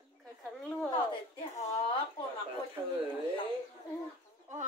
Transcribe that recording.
Khawv kheev luag. Tiag tiag hos, quaj mas quaj.